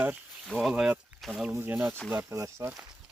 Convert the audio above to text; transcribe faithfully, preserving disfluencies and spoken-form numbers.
Doğal Hayat kanalımız yeni açıldı arkadaşlar.